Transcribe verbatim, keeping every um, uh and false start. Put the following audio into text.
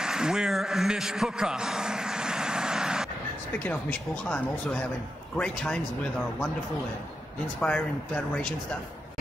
We're mishpucha. Speaking of mishpucha, I'm also having great times with our wonderful and inspiring Federation staff.